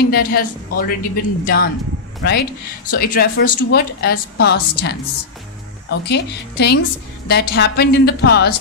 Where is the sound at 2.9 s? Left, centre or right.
Left.